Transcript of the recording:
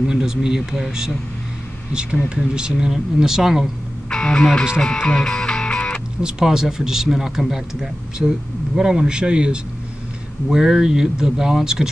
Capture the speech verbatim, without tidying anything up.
Windows Media Player. So it should come up here in just a minute, and the song will automatically start to play. Let's pause that for just a minute. I'll come back to that. So what I want to show you is where you the balance control.